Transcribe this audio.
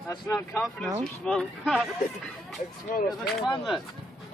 That's not confidence, you smoke. Let's climb that.